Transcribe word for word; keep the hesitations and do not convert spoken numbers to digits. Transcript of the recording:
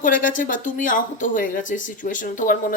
করে গেছে বা তুমি আহত হয়ে গেছে এই সিচুয়েশন। তোমার মনে।